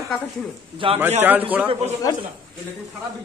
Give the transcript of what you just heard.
My child Koda.